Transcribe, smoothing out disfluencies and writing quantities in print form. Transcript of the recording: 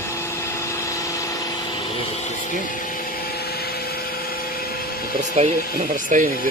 Ближе к листу. Вот расстояние.